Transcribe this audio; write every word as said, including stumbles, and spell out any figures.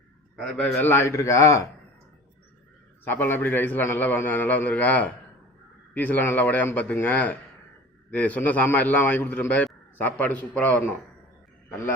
பாய், வெள்ளம் ஆகிட்டு இருக்கா? சாப்பாடுலாம் எப்படி? ரைஸ்லாம் நல்லா வந்து நல்லா வந்திருக்கா? பீஸ்லாம் நல்லா உடையாம பார்த்துங்க. இது சொன்ன சாமான் எல்லாம் வாங்கி கொடுத்துட்டேன் பாய். சாப்பாடு சூப்பராக வரணும் நல்லா.